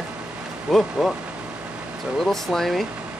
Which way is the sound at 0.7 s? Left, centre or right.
Centre.